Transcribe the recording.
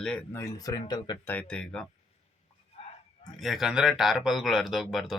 ನಾವು ಇಲ್ಲಿ ಫ್ರಂಟಲ್ಲಿ ಕಟ್ತೈತೆ ಈಗ, ಯಾಕಂದರೆ ಟಾರ್ಪಲ್ಗಳು ಹರಿದೋಗ್ಬಾರ್ದು.